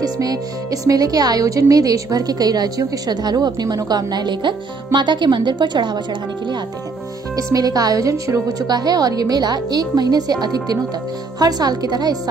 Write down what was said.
जिसमें इस मेले के आयोजन में देश भर के कई राज्यों के श्रद्धालु अपनी मनोकामनाएं लेकर माता के मंदिर पर चढ़ावा चढ़ाने के लिए आते हैं। इस मेले का आयोजन शुरू हो चुका है और ये मेला एक महीने से अधिक दिनों तक हर साल की तरह इस